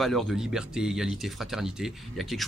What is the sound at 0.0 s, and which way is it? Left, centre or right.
Speech, centre.